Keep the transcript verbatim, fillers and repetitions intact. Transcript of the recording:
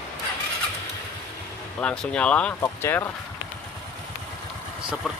Langsung nyala, tokcer. Seperti